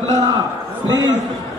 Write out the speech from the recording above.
Please.